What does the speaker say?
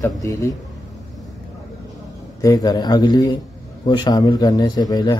तब्दीली तय करें। अगली को शामिल करने से पहले।